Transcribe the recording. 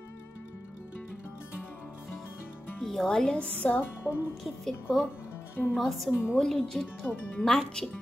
E olha só como que ficou o nosso molho de tomate.